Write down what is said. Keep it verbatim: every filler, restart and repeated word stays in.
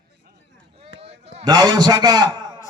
धावसंख्या.